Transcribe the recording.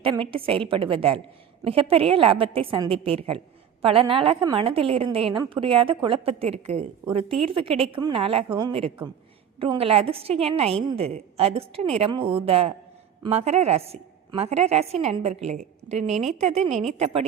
திட்டமிட்டு செயல்படுவதால் மிகப்பெரிய லாபத்தை சந்திப்பீர்கள். பல நாளாக மனதில் இருந்த இனம் புரியாத குழப்பத்திற்கு ஒரு தீர்வு கிடைக்கும் நாளாகவும் இருக்கும். இன்று உங்கள் அதிர்ஷ்ட எண் 5, அதிர்ஷ்ட நிறம் ஊதா. மகர ராசி. மகர ராசி நண்பர்களே, இன்று நினைத்தது நினைத்தபடி.